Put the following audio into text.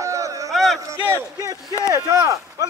아, 줄게, 줄게, 줄게. 자, 빨리.